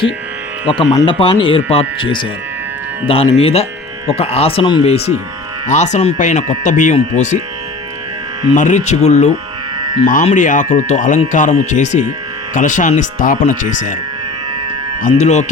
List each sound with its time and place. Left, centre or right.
0.7 s speech: left
3.1 s speech: left
8.5 s speech: left
9.8 s music: centre
10.1 s speech: left
15.0 s speech: left